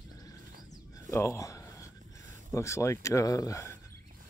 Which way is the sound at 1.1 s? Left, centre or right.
Centre.